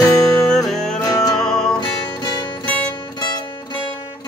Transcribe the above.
At all.